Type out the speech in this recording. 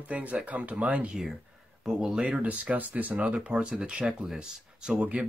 Things that come to mind here, but we'll later discuss this in other parts of the checklist, so we'll give